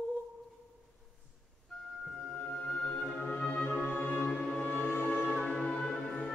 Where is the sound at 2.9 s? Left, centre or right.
Left.